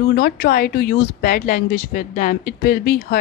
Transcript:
Do not try to use bad language with them. It will be hurt.